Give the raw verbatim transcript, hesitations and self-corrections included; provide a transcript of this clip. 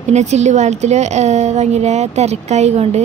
പിന്നെ ചില്ലുപാലത്തിൽ ഭയങ്കര തിരക്കായി കൊണ്ട്.